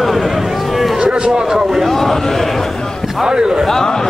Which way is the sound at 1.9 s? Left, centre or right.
Centre.